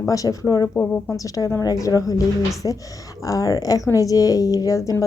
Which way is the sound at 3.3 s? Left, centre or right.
Left.